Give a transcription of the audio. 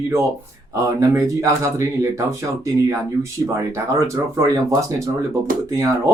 ပြီးတော့နာမည်ကြီးအားကစားသတင်းတွေလည်းတောက်လျှောက်တင်နေတာမျိုးရှိပါတယ်။ဒါကတော့ကျွန်တော် Florian Wirtz နဲ့ကျွန်တော်တို့ Liverpool အသင်းကတော့